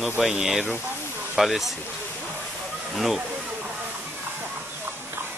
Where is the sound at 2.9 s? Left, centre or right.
Centre.